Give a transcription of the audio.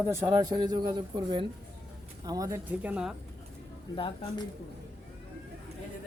সরাসরি যোগাযোগ করবেন। আমাদের ঠিকানা ঢাকা মিরপুর।